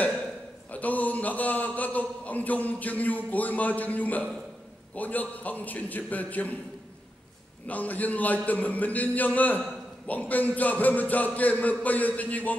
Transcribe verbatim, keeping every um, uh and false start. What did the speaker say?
Atau naga katok angjong jingyu koima jingyu ma konyak hang chin chi pe chim nang yin lai te me menin yang a wang peng cha phe me cha ke me pa ye te ni wang.